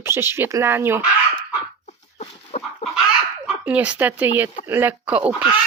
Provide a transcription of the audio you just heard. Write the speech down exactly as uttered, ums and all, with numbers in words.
Prześwietlaniu niestety je lekko upuściłem.